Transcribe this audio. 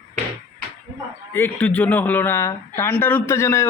একটুর জন্য হলো না, টান টান উত্তেজনায়।